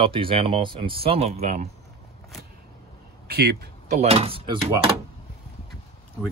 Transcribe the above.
Out these animals, and some of them keep the legs as well. We